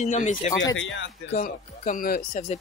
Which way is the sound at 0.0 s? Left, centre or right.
Left.